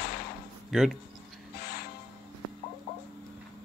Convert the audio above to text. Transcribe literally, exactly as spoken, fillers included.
Good.